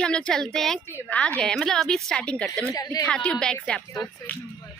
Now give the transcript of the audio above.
हम लोग चलते हैं, आ गए, मतलब अभी स्टार्टिंग करते हैं। मैं दिखाती हूँ बैग से आपको।